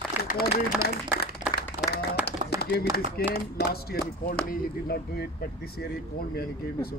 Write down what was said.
So Paul Reedman, he gave me this game. Last year he called me, he did not do it, but this year he called me and he gave me. So.